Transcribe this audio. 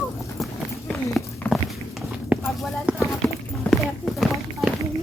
Pag walang traffic, mga 30 to 45 minutes.